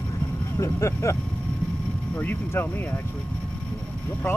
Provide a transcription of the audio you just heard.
Or you can tell me, actually. You'll probably.